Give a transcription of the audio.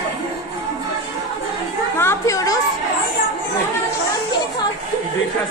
Ne yapıyoruz?